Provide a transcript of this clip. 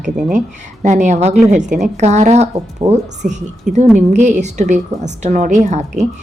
ಹಾಕಿದ್ದೀನಿ. ನಾನು ಯಾವಾಗಲೂ ಹೇಳ್ತೇನೆ, ಖಾರ, ಉಪ್ಪು, ಸಿಹಿ ಇದು ನಿಮಗೆ ಎಷ್ಟು ಬೇಕು ಅಷ್ಟು ನೋಡಿ ಹಾಕಿ.